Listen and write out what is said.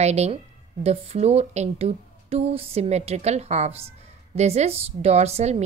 Dividing the floor into two symmetrical halves. This is dorsal.